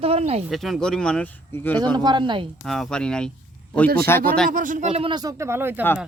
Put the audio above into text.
পারেন নাই? ট্রিটমেন্ট গরিব মানুষ কি করে করবো? এজন্য পারেন নাই। হ্যাঁ, পারি নাই। ওই কোথায় কোথায় অপারেশন করলে মনে হয় চোখটা ভালো হইতো আপনার।